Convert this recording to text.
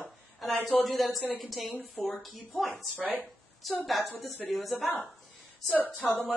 And I told you that it's going to contain 4 key points, right? So that's what this video is about. So tell them what